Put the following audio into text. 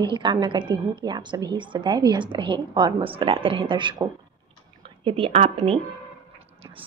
यही कामना करती हूँ कि आप सभी सदैव ही हंसते रहें और मुस्कुराते रहें। दर्शकों, यदि आपने।